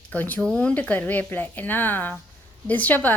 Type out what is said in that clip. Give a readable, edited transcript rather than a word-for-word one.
கொஞ்சோண்டு கருவேப்பிலை, ஏன்னா டிஸ்டர்ப்.